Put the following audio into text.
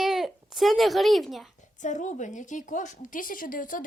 Це не гривня. Це рубль, який у 1900.